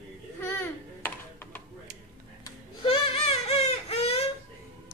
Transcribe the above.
हाँ।